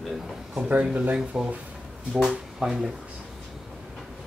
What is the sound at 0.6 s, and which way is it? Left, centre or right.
Speech, right.